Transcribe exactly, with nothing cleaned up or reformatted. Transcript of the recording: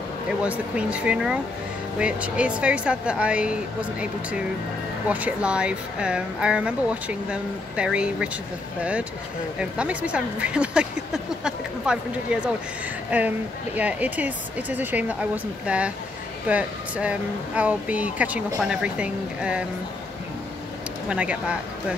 It was the Queen's funeral, which is very sad that I wasn't able to watch it live. Um, I remember watching them bury Richard the Third. Um, that makes me sound really like, like I'm five hundred years old. Um, but yeah, it is, it is a shame that I wasn't there. But um, I'll be catching up on everything um, when I get back. But